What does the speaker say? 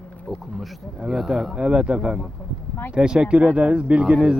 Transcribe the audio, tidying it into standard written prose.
Okumuştum. Evet, Ya. evet efendim. Teşekkür ederiz bilginiz.